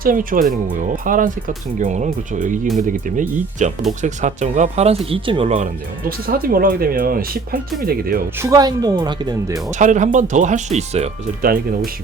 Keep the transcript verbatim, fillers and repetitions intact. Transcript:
점이 추가되는 거고요. 파란색 같은 경우는 그렇죠. 여기 연결되기 때문에 이 점, 녹색 사 점과 파란색 이 점이 올라가는데요. 녹색 사 점이 올라가게 되면 십팔 점이 되게 돼요. 추가 행동을 하게 되는데요. 차례를 한 번 더 할 수 있어요. 그래서 일단 이렇게 놓으시고.